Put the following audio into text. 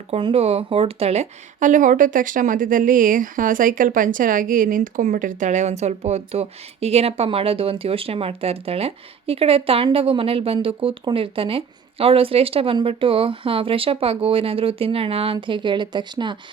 ಮಾಡಿಕೊಂಡು ಹೊರಡ್ತಾಳೆ. ಅಲ್ಲಿ ಹೊರಟಿದ ತಕ್ಷಣ ಮಧ್ಯದಲ್ಲಿ ಸೈಕಲ್ ಪಂಚರ್ ಆಗಿ ನಿಂತ್ಕೊಂಡ್ಬಿಟ್ಟಿರ್ತಾಳೆ ಒಂದು ಸ್ವಲ್ಪ ಹೊತ್ತು. ಈಗೇನಪ್ಪ ಮಾಡೋದು ಅಂತ ಯೋಚನೆ ಮಾಡ್ತಾ ಇರ್ತಾಳೆ. ಈ ಕಡೆ ತಾಂಡವು ಮನೇಲಿ ಬಂದು ಕೂತ್ಕೊಂಡಿರ್ತಾನೆ. ಅವಳು ಶ್ರೇಷ್ಠ ಬಂದ್ಬಿಟ್ಟು ಫ್ರೆಶ್ ಅಪ್ ಆಗು, ಏನಾದರೂ ತಿನ್ನೋಣ ಅಂತ ಹೇಳಿ ಹೇಳಿದ ತಕ್ಷಣ.